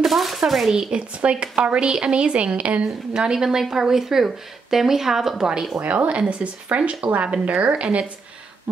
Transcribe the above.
The box already. It's like already amazing and not even like partway through. Then we have body oil, and this is French lavender, and it's